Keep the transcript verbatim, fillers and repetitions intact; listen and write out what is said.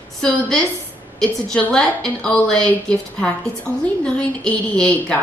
So this, it's a Gillette and Olay gift pack. It's only nine eighty-eight, guys.